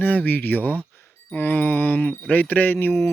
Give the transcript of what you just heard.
Video ರೈತರೇ, ನೀವು.